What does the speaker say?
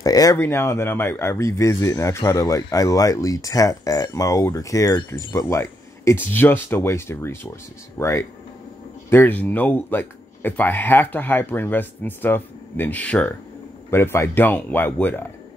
Every now and then I revisit and I try to like, I lightly tap at my older characters, but like, it's just a waste of resources, right? There's no, like, if I have to hyperinvest in stuff, then sure. But if I don't, why would I?